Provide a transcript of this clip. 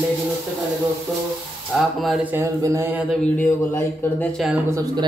लेकिन उससे पहले दोस्तों, आप हमारे चैनल पर नए हैं तो वीडियो को लाइक कर दें, चैनल को सब्सक्राइब।